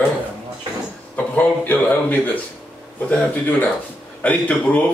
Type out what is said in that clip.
طب hold, يلا help me this. What I have to do now? I need to prove.